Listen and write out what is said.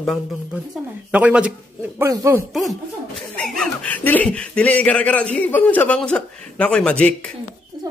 Bangun, bangun, bangun. Nakoy magic. Bangun, bangun, bangun. Dili, dili gara-gara. Sige, bangun sa, bangun sa. Nakoy magic.